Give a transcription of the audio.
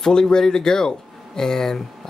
Fully ready to go. And